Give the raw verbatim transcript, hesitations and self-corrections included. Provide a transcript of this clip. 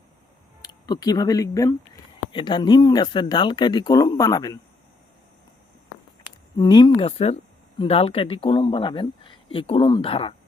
তো কিভাবে লিখবেন? এটা নিম গাছের ডাল কাটি কলম বানাবেন, নিম গাছের ডাল কাটি কলম বানাবেন। এই কলম ধারা।